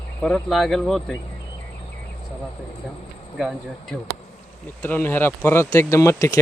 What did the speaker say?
परत लागेल बहुतेक. चला आता एकदम गांजा ठेवू. मित्रांनो, ह्याला परत एकदम मठ्ठे.